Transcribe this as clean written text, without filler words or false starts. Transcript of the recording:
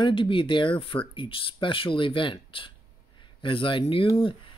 Wanted to be there for each special event, as I knew